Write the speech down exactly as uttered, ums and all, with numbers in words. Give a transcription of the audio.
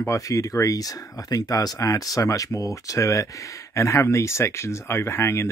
By a few degrees, I think does add so much more to it, and having these sections overhanging the